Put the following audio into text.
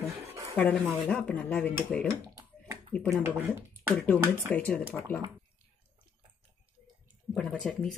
கடலை மாவெல்லாம் அப்போ நல்லா வெந்து போயிடும். இப்போ நம்ம வந்து ஒரு 2 மினிட்ஸ் கழித்து அதை பார்க்கலாம். இப்போ நம்ம சட்னி.